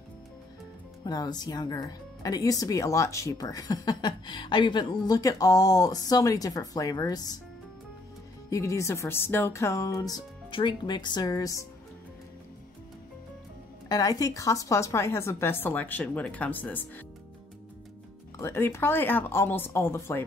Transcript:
When I was younger. And it used to be a lot cheaper. I mean, but look at all, so many different flavors. You could use it for snow cones, drink mixers. And I think Cost Plus probably has the best selection when it comes to this. They probably have almost all the flavors.